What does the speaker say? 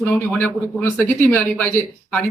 सुनावणी होण्यापूर्वी पूर्ण स्थगिती मिळाली पाहिजे आणि.